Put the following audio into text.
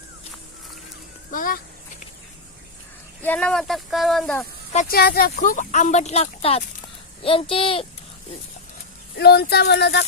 बघा, यांना म्हणतात करवंद. कच्च्या खूप आंबट लागतात. यांचे लोणचा बनवतात.